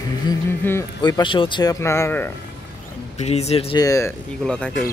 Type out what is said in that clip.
ওই পাশে হচ্ছে আপনার ব্রিজের যে ইগুলো থাকে।